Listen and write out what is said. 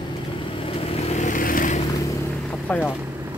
파파야.